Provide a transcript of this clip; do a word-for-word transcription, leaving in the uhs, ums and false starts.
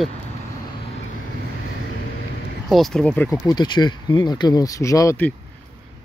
Ostrvo preko puta će naknadno sužavati.